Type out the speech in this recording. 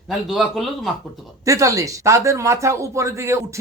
নাহলে দোয়া করলেও তো মাফ করতে পারবো। 43, তাদের মাথা উপরের দিকে উঠিয়ে।